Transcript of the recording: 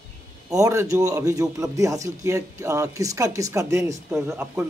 और जो अभी जो उपलब्धि हासिल की है, किसका किसका then इस पर आपको?